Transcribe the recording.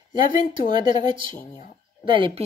Le avventure del Re Cigno, dall'episodio.